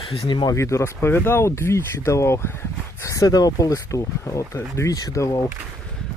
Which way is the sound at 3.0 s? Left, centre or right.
Left.